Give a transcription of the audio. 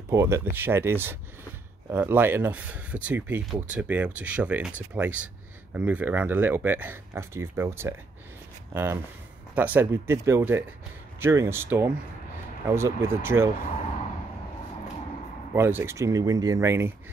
Report that the shed is light enough for two people to be able to shove it into place and move it around a little bit after you've built it. That said, we did build it during a storm. I was up with a drill while it was extremely windy and rainy.